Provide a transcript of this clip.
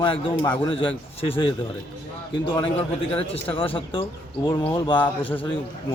একদম আগুনে শেষ হয়ে যেতে পারে। কিন্তু অনেকবার প্রতিকারের চেষ্টা করা সত্ত্বেও উপরমহল বা প্রশাসনিক।